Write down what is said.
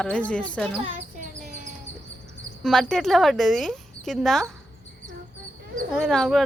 Harvest చేస్తాను. మట్టి ఎట్లా పడ్డది కింద? అదే నాకు కూడా.